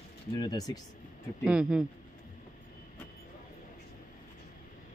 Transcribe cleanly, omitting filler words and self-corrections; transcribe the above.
ಇದು ಇರುತ್ತೆ 650. ಹ್ಞೂ ಹ್ಞೂ.